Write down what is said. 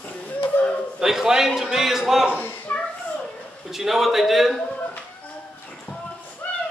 They claimed to be Islamic. But you know what they did?